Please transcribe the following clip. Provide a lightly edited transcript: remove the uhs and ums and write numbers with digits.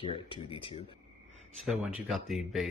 Here to the tube. So once you've got the base